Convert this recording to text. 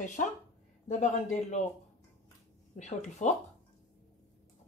دابا غندير له الحوت الفوق.